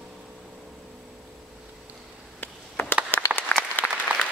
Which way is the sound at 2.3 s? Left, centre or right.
Left.